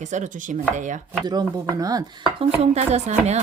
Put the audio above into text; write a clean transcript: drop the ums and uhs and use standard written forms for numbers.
썰어 주시면 돼요. 부드러운 부분은 송송 다져서 하면.